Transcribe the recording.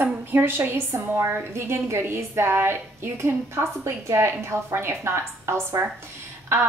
I'm here to show you some more vegan goodies that you can possibly get in California, if not elsewhere.